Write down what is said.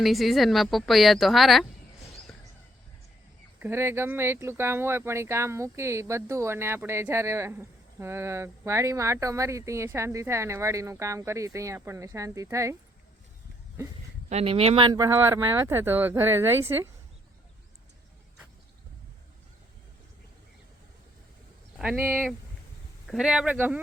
ની સિઝનમાં પપૈયા તો હારા. ઘરે ગમે એટલું કામ હોય પણ એ કામ મૂકી બધું અને આપણે જ્યારે વાડીમાં આટો મારી ત્યાં શાંતિ થાય અને વાડીનું કામ કરી ત્યાં આપણને શાંતિ થાય. અને મહેમાન પણ સવારમાં આવ્યા હતા તો હવે ઘરે જાય છે. અને ઘરે આપણે ગમે.